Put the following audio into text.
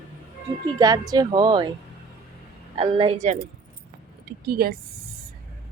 কি কি গাছ যে হয় আল্লাহ জানে। এটা কি গাছ?